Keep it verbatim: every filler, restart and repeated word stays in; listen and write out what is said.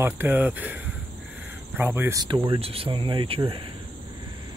Locked up, probably a storage of some nature.